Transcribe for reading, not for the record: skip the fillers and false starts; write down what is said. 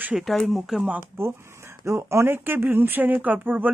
সেটাই মুখে মাখবো। তো অনেককে ভীমসেনী কর্পূর বলে।